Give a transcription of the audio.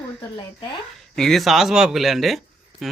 కూతుర్లు అయితే. ఇది సాస్ బాబులే అండి.